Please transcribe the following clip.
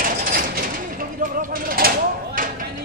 Jogi doho ro,